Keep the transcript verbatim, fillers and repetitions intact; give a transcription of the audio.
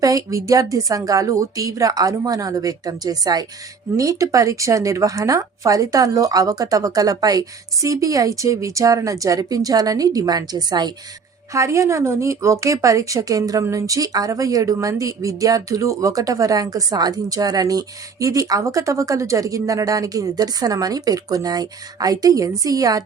పై విద్యార్థి సంఘాలు తీవ్ర అనుమానాలు వ్యక్తం చేశాయి. నీట్ పరీక్ష నిర్వహణ, ఫలితాల్లో అవకతవకలపై సీబీఐచే విచారణ జరిపించాలని డిమాండ్ చేశాయి. హర్యానాలోని ఒకే పరీక్ష కేంద్రం నుంచి అరవై ఏడు మంది విద్యార్థులు ఒకటవ ర్యాంకు సాధించారని, ఇది అవకతవకలు జరిగిందనడానికి నిదర్శనమని పేర్కొన్నాయి. అయితే ఎన్సీఈఆర్టీ.